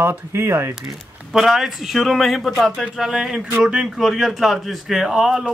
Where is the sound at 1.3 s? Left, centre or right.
Centre.